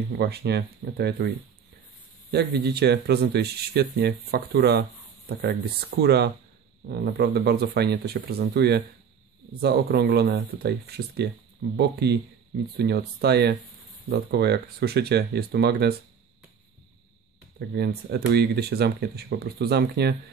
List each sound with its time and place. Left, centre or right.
0.2 s speech: right
2.3 s speech: right
17.6 s speech: right